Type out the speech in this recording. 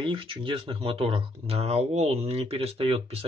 Чудесных моторах. AOL не перестает писать.